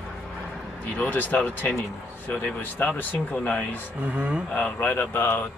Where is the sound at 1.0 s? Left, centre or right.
Left.